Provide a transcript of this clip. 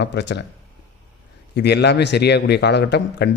பிரச்சனை, இது எல்லாமே சரியாகக்கூடிய காலகட்டம்.